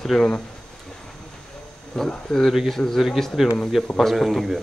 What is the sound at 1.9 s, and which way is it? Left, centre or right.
Speech, centre.